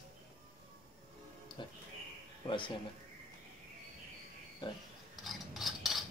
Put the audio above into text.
Đây, các bạn xem này. Đấy.